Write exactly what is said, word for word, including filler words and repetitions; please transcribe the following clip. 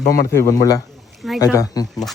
ಹಬ್ಬ ಮಾಡ್ತೀವಿ, ಬಂದ್ಬಿಡ್ಲ, ಆಯ್ತಾ? ಹ್ಞೂ, ಬಾ.